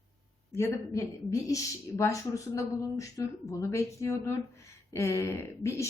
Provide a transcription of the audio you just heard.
Ya da bir iş başvurusunda bulunmuştur, bunu bekliyordur. Bir iş